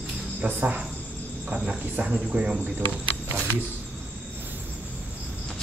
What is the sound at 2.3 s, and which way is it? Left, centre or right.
Speech, right.